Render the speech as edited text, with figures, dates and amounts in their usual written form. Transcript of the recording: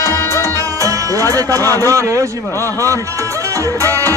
O Ader tá maluco hoje, mano. Aham.